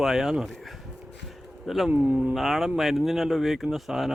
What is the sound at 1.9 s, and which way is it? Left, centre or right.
Speech, right.